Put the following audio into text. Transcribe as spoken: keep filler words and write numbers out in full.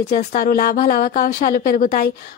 చేస్తారు. లాభాల అవకాశాలు పెరుగుతాయి.